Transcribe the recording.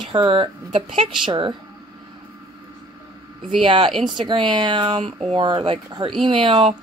Her the picture via Instagram or like her email.